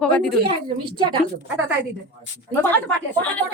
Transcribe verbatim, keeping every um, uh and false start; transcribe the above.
ভোগ আর দিদুন। মিষ্টি আর ডাল দেবো। তাই দিদে।